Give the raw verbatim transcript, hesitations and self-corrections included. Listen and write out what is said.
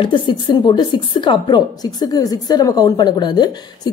அடுத்து சிக்ஸ்ன்னு போட்டு சிக்ஸுக்கு அப்புறம் சிக்ஸுக்கு சிக்ஸை நம்ம கவுண்ட் பண்ணக்கூடாது.